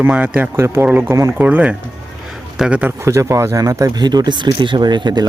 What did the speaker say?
মায়া ত্যাগ করে পরলোক গমন করলে তাকে তার খুঁজে পাওয়া যায় না, তাই ভিডিওটি স্মৃতি হিসেবে রেখে দিলাম।